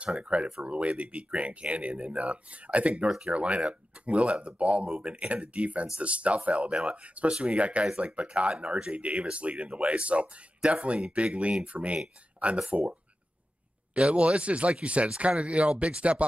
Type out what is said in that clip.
Ton of credit for the way they beat Grand Canyon. And I think North Carolina will have the ball movement and the defense to stuff Alabama, especially when you got guys like Bacot and R.J. Davis leading the way. So definitely big lean for me on the 4. Yeah, well, this is, like you said, it's kind of, you know, big step up.